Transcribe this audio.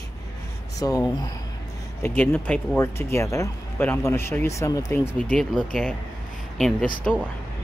So they're getting the paperwork together, but I'm going to show you some of the things we did look at in this store.